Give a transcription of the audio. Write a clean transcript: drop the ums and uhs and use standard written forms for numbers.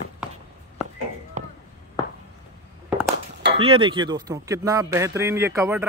तो ये देखिए दोस्तों कितना बेहतरीन ये कवर।